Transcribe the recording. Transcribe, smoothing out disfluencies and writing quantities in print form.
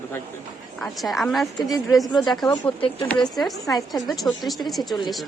আচ্ছা, আমরা আজকে যে ড্রেসগুলো দেখাবো প্রত্যেকটা ড্রেসের সাইজ থাকবে 36 থেকে 46।